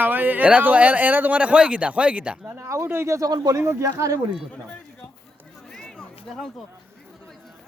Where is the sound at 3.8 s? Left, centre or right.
Right.